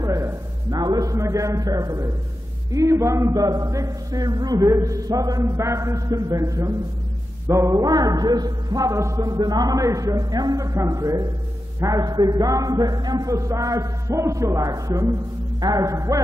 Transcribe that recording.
Now listen again carefully. Even the Dixie-rooted Southern Baptist Convention, the largest Protestant denomination in the country, has begun to emphasize social action as well.